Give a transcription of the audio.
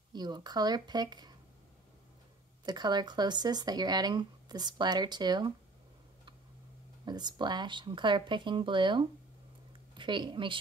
You will color pick the color closest that you're adding the splatter to, or the splash. I'm color picking blue. Make sure